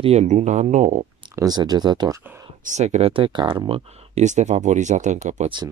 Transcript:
Luna nouă, în Săgetător. Secrete, karmă, este favorizată încăpățânarea.